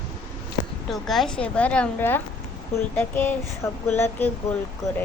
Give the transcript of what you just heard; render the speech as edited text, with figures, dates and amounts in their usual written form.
তো গাইস, এবার আমরা ফুলটাকে সবগুলাকে গোল করে।